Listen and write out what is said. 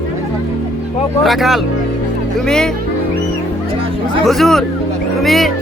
রাখাল, তুমি হুজুর, তুমি।